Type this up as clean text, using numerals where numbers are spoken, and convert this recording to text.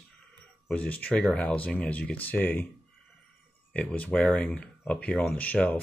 Was this trigger housing. As you can see, it was wearing up here on the shelf.